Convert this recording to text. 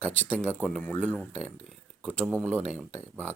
ఖచ్చితంగా కొన్ని ముళ్ళులు ఉంటాయండి, కుటుంబంలోనే ఉంటాయి బాధ.